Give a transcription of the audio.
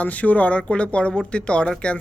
Unsure order করলে পরবর্তীতে order cancel.